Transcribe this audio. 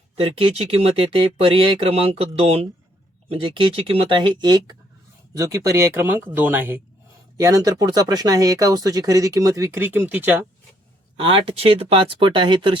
तर के ची किंमत येते पर्याय क्रमांक 2, म्हणजे के ची किंमत आहे 1, जो की पर्याय क्रमांक 2 आहे. यानंतर पुढचा प्रश्न आहे, एका वस्तूची खरेदी किंमत विक्री किमतीच्या 8/5 पट आहे, तर